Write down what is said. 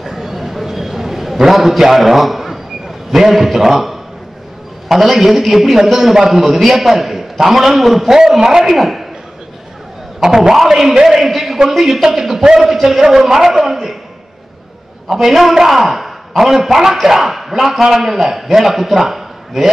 விழா குத்தி ஆடுறோம், வேல் குத்துறோம், அதெல்லாம் எதுக்கு எப்படி வந்ததுன்னு பார்க்கும்போது வியப்பா இருக்கு. தமிழன் ஒரு போர் மரபினன். அப்ப வாளையும் வேலையும் தூக்கி கொண்டு யுத்தத்துக்கு போருக்கு செல்கிற ஒரு மரபு வந்து அப்ப என்ன பண்றான், அவனை பழக்கிறான். விழா காலங்கள்ல வேலை குத்துறான்.